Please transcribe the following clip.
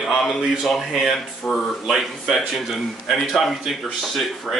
Almond leaves on hand for light infections, and anytime you think they're sick for